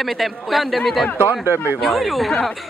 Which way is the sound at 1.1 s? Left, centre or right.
Right.